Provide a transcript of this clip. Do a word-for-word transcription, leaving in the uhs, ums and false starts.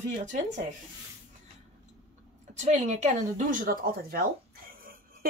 vierentwintig. Tweelingen kennen, doen ze dat altijd wel.